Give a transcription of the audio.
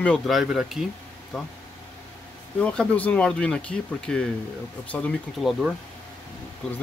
Meu driver aqui, tá? Eu acabei usando o Arduino aqui porque eu precisava de um microcontrolador. Pelo menos.